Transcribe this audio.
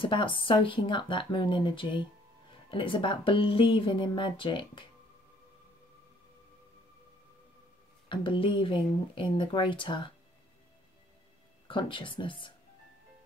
It's about soaking up that moon energy, and it's about believing in magic and believing in the greater consciousness.